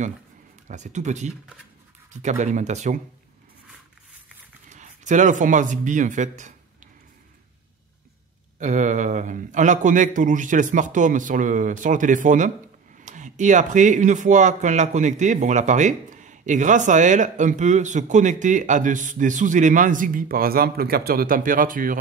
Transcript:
Voilà, c'est tout petit, petit câble d'alimentation. C'est là le format Zigbee en fait. On la connecte au logiciel Smart Home sur le téléphone. Et après, une fois qu'on l'a connectée, bon, elle apparaît. Et grâce à elle, on peut se connecter à des sous-éléments Zigbee. Par exemple, un capteur de température.